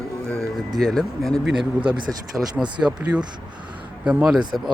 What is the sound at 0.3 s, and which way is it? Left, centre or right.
Speech, centre.